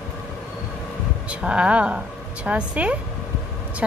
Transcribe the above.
छा, छा से।